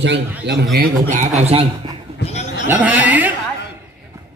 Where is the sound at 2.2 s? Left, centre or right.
Left.